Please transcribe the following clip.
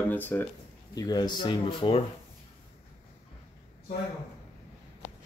Cabinets that you guys seen before.